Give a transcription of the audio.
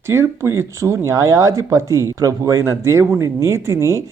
తీర్పు ఇచ్చు న్యాయాధిపతి ప్రభువైన దేవుని నీతిని.